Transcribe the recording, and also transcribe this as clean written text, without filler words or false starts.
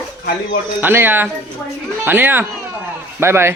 खाली bottle. Anaya, Anaya, bye bye.